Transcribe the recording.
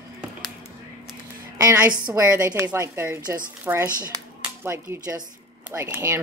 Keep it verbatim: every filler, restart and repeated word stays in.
And I swear they taste like they're just fresh, like you just like hand